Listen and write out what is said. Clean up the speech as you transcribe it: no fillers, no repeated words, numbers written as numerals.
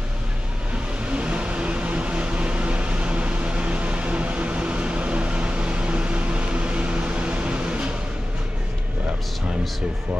Elapsed time so far.